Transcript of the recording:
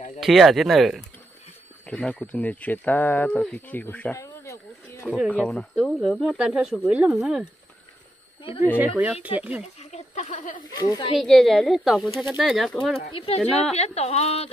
Thì à thế này chúng nó cũng nên chế ta tao thì khi của sao khâu nó tú rồi mà tan theo số quỷ lòng nữa cái của yêu khiệt này của khi chơi rồi lấy tàu của thằng cái tay cho nó.